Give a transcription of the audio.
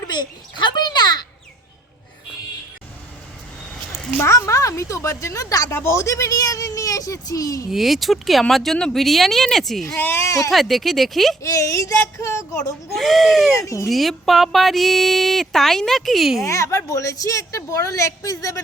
খাবি না। মা মা, আমি তোমার জন্য দাদা বৌদি বিরিয়ানি নিয়ে এসেছি। এই ছুটকি, আমার জন্য বিরিয়ানি এনেছিস? হ্যাঁ। কোথায়, দেখি দেখি। এই দেখো, গরম গরম বিরিয়ানি। ওরে বাবা রে, তাই নাকি? হ্যাঁ, আবার বলেছি একটা বড় লেগ পিস দেবে।